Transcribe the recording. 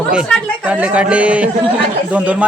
Okay, काढले काढले, दोन दोन.